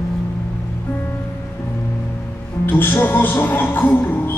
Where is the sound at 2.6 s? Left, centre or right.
Left.